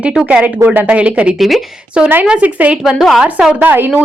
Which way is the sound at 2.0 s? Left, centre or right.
Centre.